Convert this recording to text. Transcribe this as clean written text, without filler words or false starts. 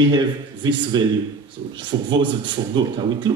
We have this value. So for those that forgot how it looks.